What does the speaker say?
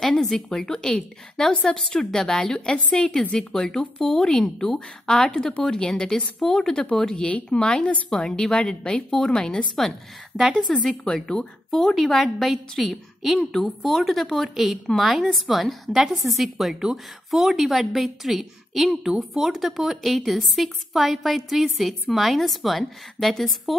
N is equal to 8. Now substitute the value S8 is equal to 4 into r to the power n, that is 4 to the power 8 minus 1 divided by 4 minus 1. That is equal to 4 divided by 3 into 4 to the power 8 minus 1, that is equal to 4 divided by 3 into 4 to the power 8 is 65536 minus 1, that is 4.